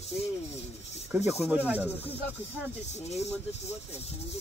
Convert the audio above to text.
예. 그렇게 굶어 죽는다 그래. 그러니까 그 사람들이 제일 먼저 죽었어요. 죽은 게.